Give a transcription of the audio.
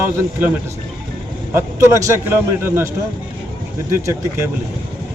1000 kilometres ಇದೆ. 10 ಲಕ್ಷ ಕಿಲೋಮೀಟರ್ನಷ್ಟು ವಿದ್ಯುತ್ ಶಕ್ತಿ cable ಇದೆ.